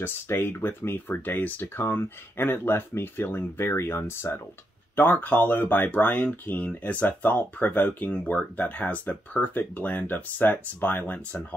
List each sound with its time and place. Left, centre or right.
0.0 s speech: left